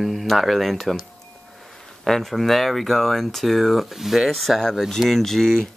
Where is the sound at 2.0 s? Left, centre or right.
Centre.